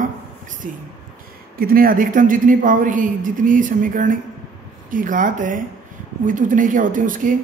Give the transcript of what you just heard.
सी। कितने अधिकतम जितनी पावर की जितनी समीकरण की घात है वो तो उतने क्या होते हैं उसके।